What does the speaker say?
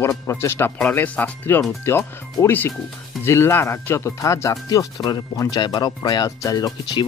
ପ୍ରଚେଷ୍ଟା ଫଳରେ ଶାସ୍ତ୍ରୀୟ ନୃତ୍ୟ ଓଡ଼ିଶୀକୁ ଜିଲ୍ଲା, ରାଜ୍ୟ ତଥା ଜାତୀୟ ସ୍ତରରେ ପହଞ୍ଚାଇବାର ପ୍ରୟାସ ଜାରି ରଖିଛି।